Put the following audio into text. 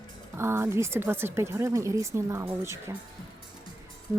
225 гривень і різні наволочки.